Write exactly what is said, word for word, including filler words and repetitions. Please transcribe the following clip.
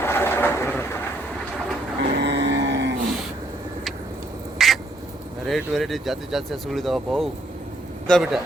ನೋಡ್ರಿ, variety variety ಜಾತಿ ಜಾಸ್ತಿ ಹಸುಗಳಿದಾವಪ್ಪ ಅವು. ಬಿಟ್ಟೆ.